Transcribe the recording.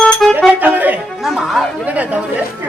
என்ன தவறு? என்னம்மா? என்னடா தவறு?